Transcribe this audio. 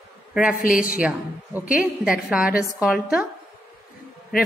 Rafflesia. Okay, that flower is called the